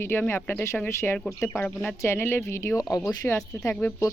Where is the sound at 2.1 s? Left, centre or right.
Left.